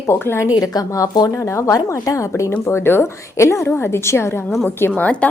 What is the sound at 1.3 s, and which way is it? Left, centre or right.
Speech, left.